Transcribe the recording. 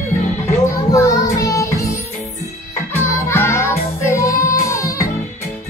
Don't worry about a thing.